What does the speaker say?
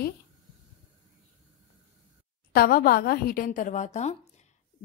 తవా బాగా హీట్ అయిన తర్వాత.